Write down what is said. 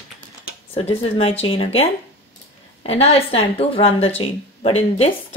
So this is my chain again, and now it's time to run the chain. But in this